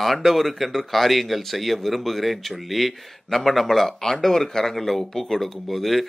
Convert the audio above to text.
ஆண்டவருக்கென்று காரியங்கள் செய்ய விரும்புகிறேன்னு சொல்லி நம்மளை ஆண்டவர் கரங்களில் ஒப்பு கொடுக்கும்போது.